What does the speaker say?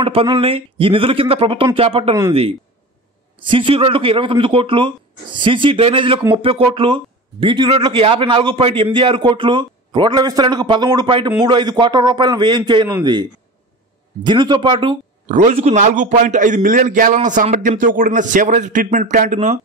పనుల్ని ఈ నిధుల కింద ప్రభుత్వం చేపట్టనుంది. సీసీ రోడ్లకు 29 కోట్లు, సీసీ డ్రైనేజీలకు 30 కోట్లు, బీటీ రోడ్లకు 54.86 కోట్లు, రోడ్ల విస్తరణకు 13.35 కోట్ల రూపాయలను వ్యయం చేయనుంది. దీనితో పాటు రోజుకు 4.5 మిలియన్ గ్యాలన్ల సామర్థ్యంతో కూడిన సీవరేజ్ ట్రీట్మెంట్ ప్లాంట్ను